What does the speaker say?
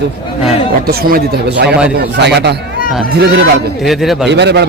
হ্যাঁ। ওর তো সময় দিতে হবে, জায়গাটা ধীরে ধীরে বাড়বে, ধীরে ধীরে বাড়বে। এবারে বাড়বে।